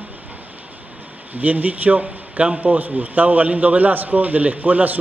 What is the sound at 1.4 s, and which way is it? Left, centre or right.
A man's voice, right.